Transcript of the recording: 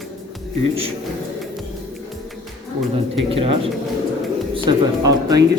3. Buradan tekrar bu sefer alttan gir.